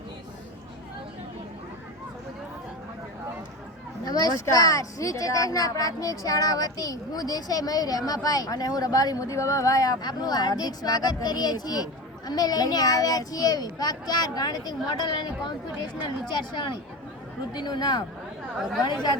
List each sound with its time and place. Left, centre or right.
4.0 s a child's voice: left
17.5 s a child's voice: left